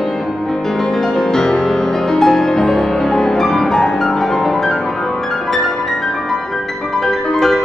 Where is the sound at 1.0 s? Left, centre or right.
Centre.